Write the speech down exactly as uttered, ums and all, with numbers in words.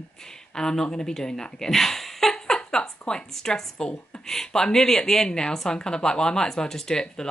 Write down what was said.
And I'm not gonna be doing that again. That's quite stressful. But I'm nearly at the end now, so I'm kind of like, well, I might as well just do it for the